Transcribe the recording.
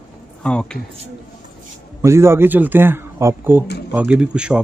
हाँ ओके, मज़ीद आगे चलते हैं, आपको आगे भी कुछ शॉप।